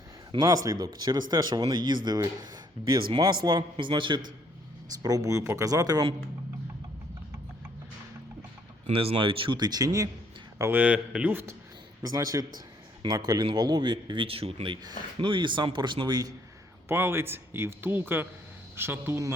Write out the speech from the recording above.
Наслідок, через те, що вони їздили без масла, значить, спробую показати вам. Не знаю, чути чи ні, але люфт, значить, на колінвалові відчутний. Ну і сам поршневий палець, і втулка шатунна.